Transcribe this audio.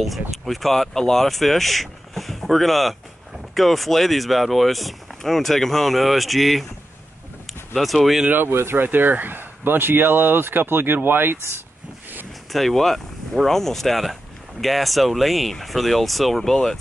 We've caught a lot of fish. We're gonna go fillet these bad boys. I'm gonna take them home to OSG. That's what we ended up with right there. Bunch of yellows, a couple of good whites. Tell you what, we're almost out of gasoline for the old silver bullet.